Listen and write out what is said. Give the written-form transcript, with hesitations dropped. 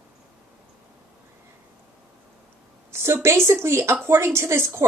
So basically, according to this court